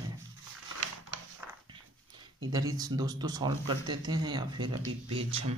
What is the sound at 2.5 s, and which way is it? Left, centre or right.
Speech, centre.